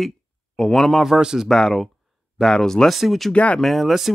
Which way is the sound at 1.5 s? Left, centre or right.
Centre.